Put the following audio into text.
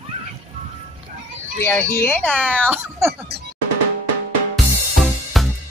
We are here now.